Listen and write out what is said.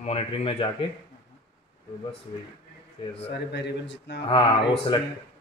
Monitoring में जाके तो बस वही फिर सारे वेरिएबल जितना हाँ, वो सेलेक्ट।